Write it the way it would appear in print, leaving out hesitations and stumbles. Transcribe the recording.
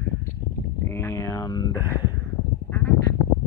And